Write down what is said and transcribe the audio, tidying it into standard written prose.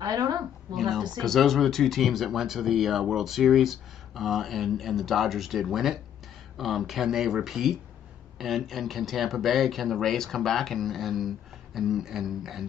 I don't know. We'll have to see. Because those were the two teams that went to the World Series, and the Dodgers did win it. Can they repeat? And can Tampa Bay, can the Rays come back and